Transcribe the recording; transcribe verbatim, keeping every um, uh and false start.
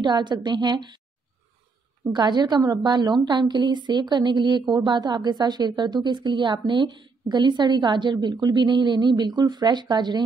डाल सकते हैं। गाजर का मुरब्बा लॉन्ग टाइम के लिए सेव करने के लिए एक और बात आपके साथ शेयर कर दूं कि इसके लिए आपने गली सड़ी गाजर बिल्कुल भी नहीं लेनी, बिल्कुल फ्रेश गाजरें।